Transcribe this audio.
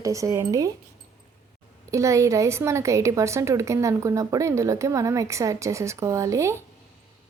పెట్టేసేయండి. ఇలా ఈ రైస్ మనకు 80% ఉడికింది అనుకున్నప్పుడు ఇందులోకి మనం ఎగ్స్ యాడ్ చేసేసుకోవాలి.